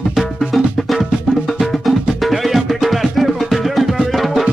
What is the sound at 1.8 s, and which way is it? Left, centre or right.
Music, centre.